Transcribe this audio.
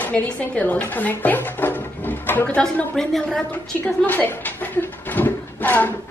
Me dicen que lo desconecte. Pero qué tal si no prende al rato, chicas, no sé.